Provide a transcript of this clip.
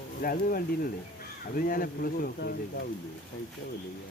ഇല്ല, അത് വണ്ടിയിലുണ്ട്. അത് ഞാൻ എപ്പോഴും സ്റ്റോക്ക് ചെയ്തിരിക്കും.